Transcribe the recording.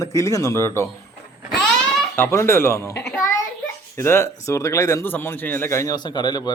കിലുങ്ങുന്നുണ്ട് കേട്ടോ. കപ്പലുണ്ട് വല്ലോ ആണോ ഇത്? സുഹൃത്തുക്കളെ, ഇത് എന്ത് സംബന്ധിച്ച് കഴിഞ്ഞാൽ കഴിഞ്ഞ ദിവസം കടയിൽ പോയ.